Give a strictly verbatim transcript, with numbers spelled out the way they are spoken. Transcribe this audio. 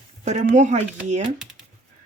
Перемога є.